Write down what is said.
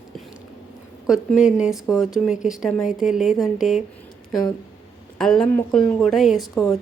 కొత్తిమీరని వేసుకోవచ్చు మీకు ఇష్టమైతే, లేదంటే అల్లం ముక్కలను కూడా వేసుకోవచ్చు.